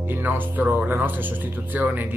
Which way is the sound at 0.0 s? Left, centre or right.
Right.